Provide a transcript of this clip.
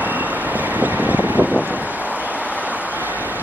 (no speech)